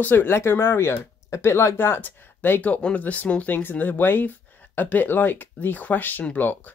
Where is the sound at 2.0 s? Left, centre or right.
Left.